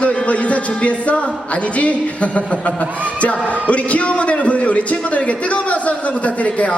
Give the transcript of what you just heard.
뭐 인사 준비했어? 아니지? 자, 우리 귀여운 무대를 보여준 우리 친구들에게 뜨거운 박수 한번 부탁드릴게요.